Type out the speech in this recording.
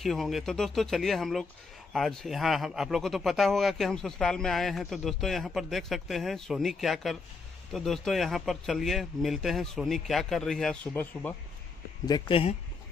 ही होंगे। तो दोस्तों चलिए हम लोग आज यहाँ, आप लोग को तो पता होगा कि हम ससुराल में आए हैं। तो दोस्तों यहाँ पर देख सकते हैं सोनी क्या कर, तो दोस्तों यहाँ पर चलिए मिलते हैं, सोनी क्या कर रही है आज सुबह सुबह देखते हैं।